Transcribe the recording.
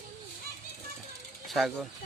ছাগল।